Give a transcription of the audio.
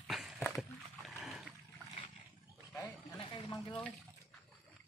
Kae enek kae 5 kilo wis.